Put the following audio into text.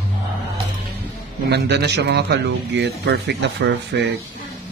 Gumanda na siya mga kalugit. Perfect na perfect.